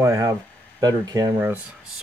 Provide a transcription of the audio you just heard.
I have better cameras.